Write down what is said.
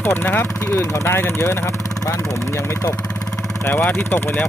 ฝนนะครับ ที่อื่นเขาได้กันเยอะนะครับ บ้านผมยังไม่ตก แต่ว่าที่ตกไปแล้ว